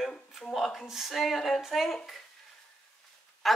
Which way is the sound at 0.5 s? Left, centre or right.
Centre.